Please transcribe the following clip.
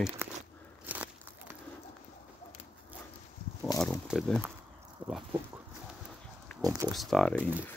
O arunc, vedem, la foc. Compostare, indiferent.